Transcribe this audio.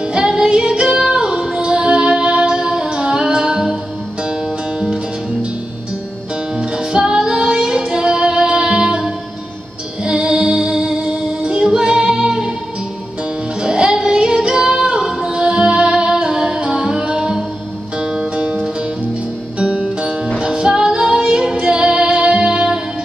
Wherever you go now, I follow you down to anywhere. Wherever you go now, I follow you down.